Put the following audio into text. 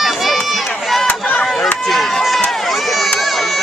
13.